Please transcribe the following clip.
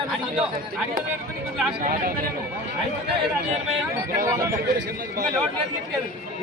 అడిగిన రేటుకు నీకు లాస్ట్ రేటు అడుగుతలేము. అవుతుందా లేదా? అదే 85. ఇంకా లోటు లేదు, గిట్లేదు.